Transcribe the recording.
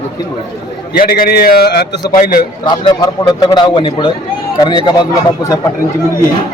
देखील होईल. या ठिकाणी तसं पाहिलं तर आपल्या फार पुढं तगडं आव्हान आहे पुढं, कारण एका बाजूला बापूसाहेब पठारेंची मुलगी आहे.